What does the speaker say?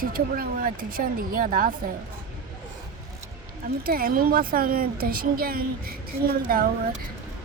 들춰보라고 들추었는데 얘가 나왔어요. 아무튼 에몽박사는 더 신기한 채널 나오고.